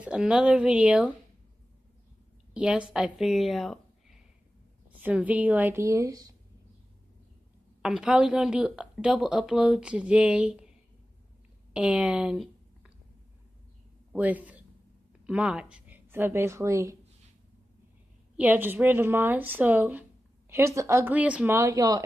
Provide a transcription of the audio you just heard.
Another video. Yes, I figured out some video ideas. I'm probably going to do double upload today and with mods. So basically, yeah, just random mods. So here's the ugliest mod y'all.